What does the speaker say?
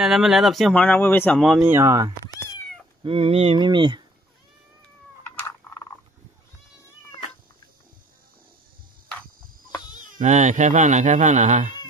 咱们来到平房上喂喂小猫咪啊，咪咪咪。来，开饭了，开饭了哈！